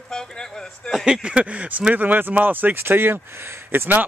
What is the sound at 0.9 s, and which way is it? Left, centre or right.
Speech, centre.